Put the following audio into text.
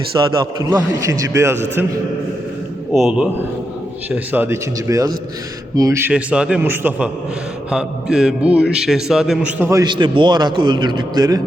Şehzade Abdullah II. Beyazıt'ın oğlu. Şehzade II. Beyazıt. Bu Şehzade Mustafa. Bu Şehzade Mustafa işte boğarak öldürdükleri.